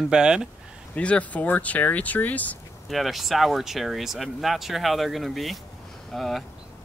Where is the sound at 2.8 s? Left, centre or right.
Centre.